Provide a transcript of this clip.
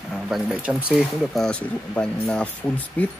Vành 700C cũng được sử dụng vành là full speed.